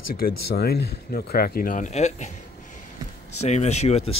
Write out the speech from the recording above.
That's a good sign. No cracking on it. Same issue with the